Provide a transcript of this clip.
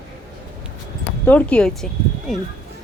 তোর কি হয়েছে? এই।